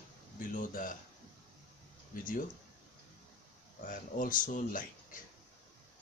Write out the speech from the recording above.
below the video and also like.